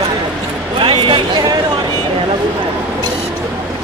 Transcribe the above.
Nice curly hair, Holly.